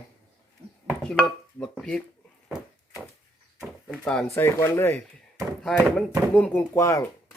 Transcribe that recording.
ชูรสบักพริก น้ำตาลใส่ก่อนเลยไทยมันมุมกว้างๆ